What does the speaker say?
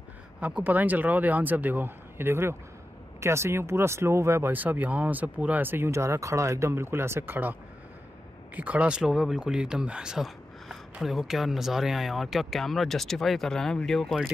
आपको पता नहीं चल रहा होगा ध्यान से। अब देखो, ये देख रहे हो कैसे यूँ पूरा स्लोप है भाई साहब, यहाँ से पूरा ऐसे यूँ जा रहा है खड़ा, एकदम बिल्कुल ऐसे खड़ा कि खड़ा स्लोप है बिल्कुल ही एकदम ऐसा। और देखो क्या नज़ारे हैं यार, क्या कैमरा जस्टिफाई कर रहा है ना वीडियो को क्वालिटी।